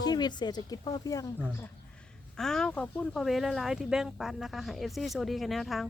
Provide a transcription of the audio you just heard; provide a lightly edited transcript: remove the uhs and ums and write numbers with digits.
ชีวิตเศรษฐกิจพอเพียงค่ะ อ้าวขอบคุณพ่อเวหลายๆที่แบ่งปันนะคะให้ FC โชคดีกับแนวทาง